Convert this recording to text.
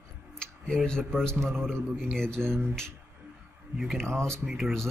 Here is a personal hotel booking agent. You can ask me to reserve.